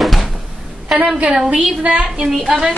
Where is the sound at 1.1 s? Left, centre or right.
Centre.